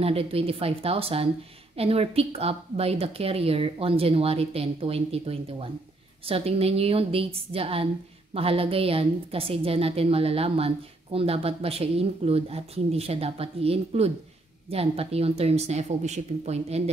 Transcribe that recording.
125,000 and were picked up by the carrier on January 10, 2021. So, tingnan nyo yung dates dyan. Mahalaga yan kasi dyan natin malalaman kung dapat ba siya i-include at hindi siya dapat i-include. Dyan, pati yung terms na FOB shipping point. And